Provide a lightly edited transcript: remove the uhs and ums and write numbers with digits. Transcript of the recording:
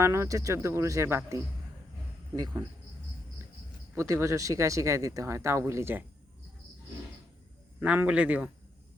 হচ্ছে 14 পুরুষের বাতি। দেখুন, প্রতি বছর শিখায় শিখায় দিতে হয়, তাও ভুলে যায়। নাম বলে দিও।